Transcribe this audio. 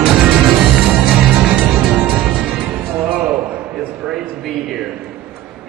Hello, it's great to be here.